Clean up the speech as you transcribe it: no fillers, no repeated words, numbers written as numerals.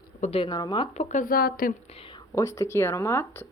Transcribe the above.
Один аромат показати. Ось такий аромат.